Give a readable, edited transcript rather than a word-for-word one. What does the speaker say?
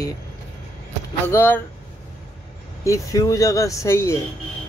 अगर ये फ्यूज अगर सही है।